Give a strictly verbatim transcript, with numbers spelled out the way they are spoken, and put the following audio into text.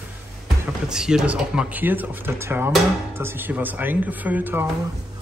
Ich habe jetzt hier das auch markiert auf der Therme, dass ich hier was eingefüllt habe.